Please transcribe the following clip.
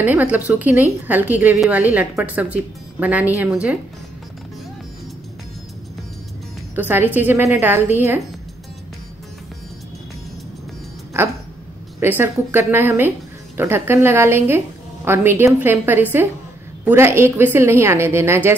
बने, मतलब सूखी नहीं, हल्की ग्रेवी वाली लटपट सब्जी बनानी है मुझे। तो सारी चीज़ें मैंने डाल दी है। अब प्रेशर कुक करना है हमें, तो ढक्कन लगा लेंगे और मीडियम फ्लेम पर इसे पूरा एक विसिल नहीं आने देना है।